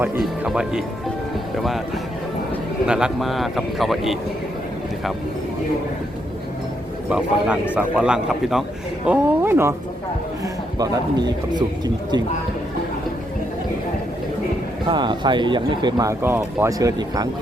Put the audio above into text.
วาอิคาวาอิ แปลว่า น่ารักมากครับคาวาอิ นี่ครับ บ่าวฝรั่งสาวฝรั่งครับพี่น้อง โอ้ยเนาะ บ่าวนัดมีความสุขจริง ๆ ถ้าใครยังไม่เคยมาก็ขอเชิญอีกครั้ง